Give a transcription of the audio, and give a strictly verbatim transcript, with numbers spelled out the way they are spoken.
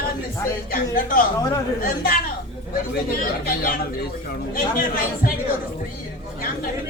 നിശ്ചയിക്കാം കേട്ടോ. എന്താണ്, ഒരിക്കൽ ഞാൻ ഒരു കല്യാണത്തിന് പോയി. എന്റെ റൈറ്റ് സൈഡിൽ ഒരു സ്ത്രീ ഇരുന്നു. ഞാൻ കണ്ടു.